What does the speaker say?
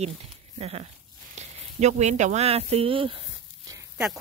นนะคะ ยกเว้นแต่ว่าซื้อ จาก